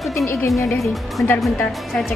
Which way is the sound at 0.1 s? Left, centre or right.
Left.